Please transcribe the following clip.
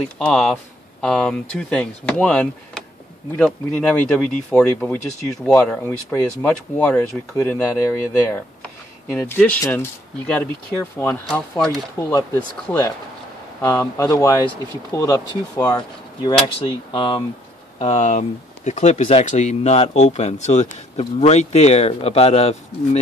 Off, two things. One, we didn't have any WD-40, but we just used water, and we spray as much water as we could in that area there. In addition, you got to be careful on how far you pull up this clip. Otherwise, if you pull it up too far, you're actually the clip is actually not open. So the right there, about a